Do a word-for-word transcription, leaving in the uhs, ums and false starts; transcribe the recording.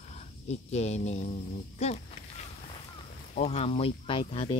イケメンくん。ご飯もいっぱい食べ。